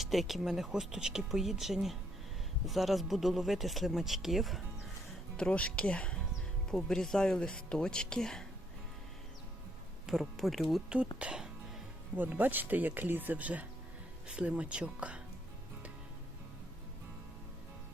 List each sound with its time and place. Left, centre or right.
0.0 s speech: centre
5.4 s speech: left
6.7 s speech: centre
10.1 s speech: centre
10.8 s speech: centre
12.4 s speech: right